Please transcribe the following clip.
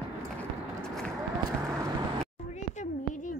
우리 좀 미리.